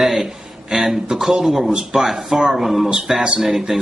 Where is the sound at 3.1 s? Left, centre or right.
Centre.